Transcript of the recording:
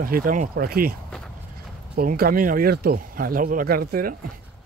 Transitamos por aquí, por un camino abierto al lado de la carretera.